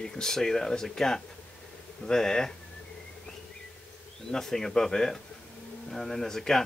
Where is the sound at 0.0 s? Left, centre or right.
Centre.